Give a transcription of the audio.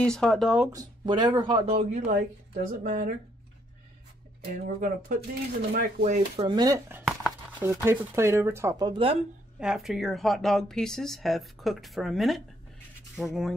These hot dogs, whatever hot dog you like, doesn't matter. And we're going to put these in the microwave for a minute with a paper plate over top of them. After your hot dog pieces have cooked for a minute, we're going